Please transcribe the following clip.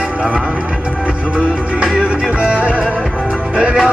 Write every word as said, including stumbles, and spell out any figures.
La main se retire du rêve.